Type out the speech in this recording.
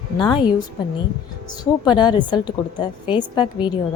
நான் யூஸ் பண்ணி சூப்பராக ரிசல்ட் கொடுத்த face pack video.